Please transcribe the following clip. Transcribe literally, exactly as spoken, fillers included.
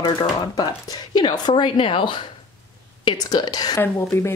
Monitor on, but you know, for right now, it's good. And we'll be maybe